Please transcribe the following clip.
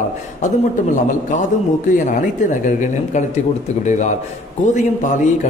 அது மட்டுமில்லாமல் காது, மூக்கு என அனைத்து நகைகளையும் கழட்டி கொடுத்து விடுகிறார். கோதையும் தாலியை